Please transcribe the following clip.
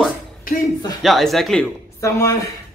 Clean. Yeah, exactly. Someone.